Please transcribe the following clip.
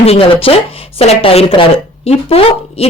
ரேங்கிங்கை வச்சு செலக்ட் ஆயிருக்கிறாரு. இப்போ.